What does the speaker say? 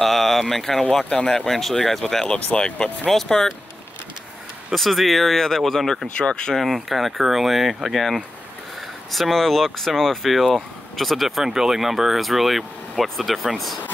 And kind of walk down that way and show you guys what that looks like. But for the most part, this is the area that was under construction kind of currently. Again, similar look, similar feel, just a different building number is really what's the difference.